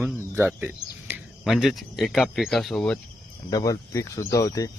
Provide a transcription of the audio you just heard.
जाते. म्हणजेच एका पिकासोबत डबल पीकसुद्धा होते.